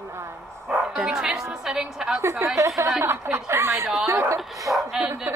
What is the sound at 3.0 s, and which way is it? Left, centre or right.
Speech, right.